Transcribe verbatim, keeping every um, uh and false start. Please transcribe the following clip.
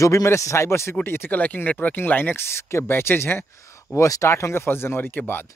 जो भी मेरे cyber security, ethical hacking, networking, Linux के बैचेज हैं वो स्टार्ट होंगे फर्स्ट जनवरी के बाद।